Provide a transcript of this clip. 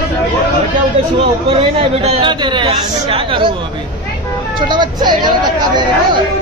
बेटा उधर शिवा ऊपर है ना बेटा। धक्का दे रहे हैं यार, मैं क्या करूँ अभी? छोटा बच्चा है क्या, धक्का दे रहे हो?